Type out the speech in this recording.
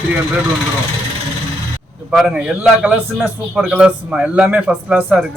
300 வந்துடும். இது பாருங்க, எல்லா கலர்ஸுமே சூப்பர் கலர்ஸ்மா. எல்லாமே ஃபர்ஸ்ட் கிளாஸாக இருக்கு.